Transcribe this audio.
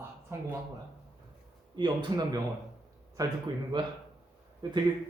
성공한 거야. 이 엄청난 명언 잘 듣고 있는 거야? 되게.